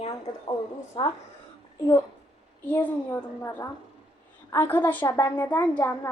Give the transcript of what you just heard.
Yankı olduysa yazın yorumlara. Arkadaşlar, ben neden canlı